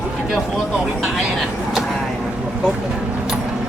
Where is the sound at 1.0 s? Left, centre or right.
Centre.